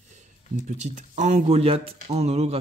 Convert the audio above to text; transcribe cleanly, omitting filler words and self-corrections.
Une petite Angoliath en holographique.